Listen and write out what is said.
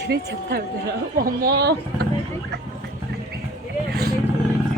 చెప్తా వామ్మో.